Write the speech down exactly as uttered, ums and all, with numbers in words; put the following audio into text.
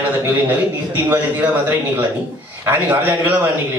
त निक्लिन कि तिन बजेतिर मात्रै निक्लने, हामी घर जाने बेला उहाँ निक्लिनु।